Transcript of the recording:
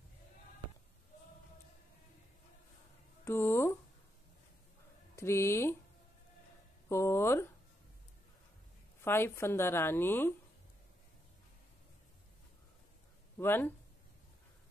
2 3 4 5 फंदा रानी, 1।